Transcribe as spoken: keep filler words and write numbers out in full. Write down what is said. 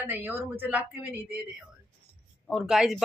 नहीं है और मुझे ला के भी नहीं दे रहे। और और गाइस।